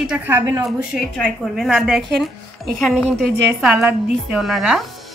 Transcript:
এটা খাবেন অবশ্যই ট্রাই করবেন। আর দেখেন এখানে কিন্তু এই যে সালাদ দিছে ওনারা।